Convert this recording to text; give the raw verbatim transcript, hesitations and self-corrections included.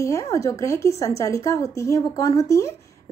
है और जो गृह की संचालिका होती हैं वो कौन होती हैं?